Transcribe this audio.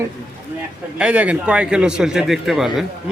এই দেখেন কয় কিলো চলছে দেখতে পারবেন।